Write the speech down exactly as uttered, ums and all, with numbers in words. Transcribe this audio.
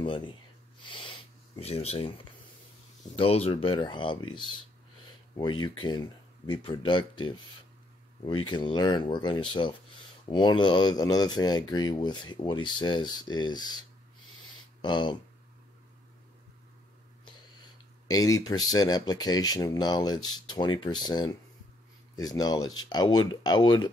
Money. You see what I'm saying? Those are better hobbies where you can be productive, where you can learn, work on yourself. One of the other, another thing I agree with what he says is um, eighty percent application of knowledge, twenty percent is knowledge. I would I would.